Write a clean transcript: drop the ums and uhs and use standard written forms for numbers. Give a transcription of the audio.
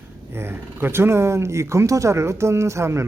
예, 저는 이 검토자를 어떤 사람을